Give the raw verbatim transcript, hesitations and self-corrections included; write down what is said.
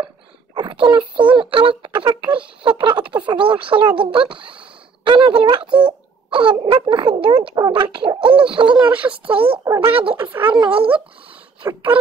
أختنا الصين قالت أفكر فكرة اقتصادية وحلوة جدا. أنا دلوقتي آه، بطبخ الدود وباكله، إيه اللي يخليني أروح اشتريه وبعد الأسعار ما غليت؟ فكرت.